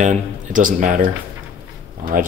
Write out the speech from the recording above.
It doesn't matter. I